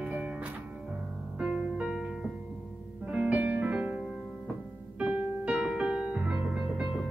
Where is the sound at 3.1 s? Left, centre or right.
Centre.